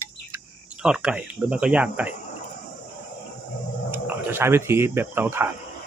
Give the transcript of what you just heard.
ทอดไก่หรือไม่ก็ย่างไก่ เราจะใช้วิธีแบบเตาถ่าน